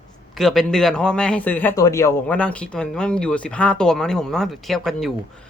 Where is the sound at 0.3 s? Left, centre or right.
Centre.